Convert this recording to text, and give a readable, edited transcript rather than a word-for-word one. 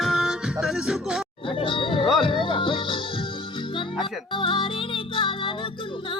Roll. Action. వారిని కాదనుకున్నా.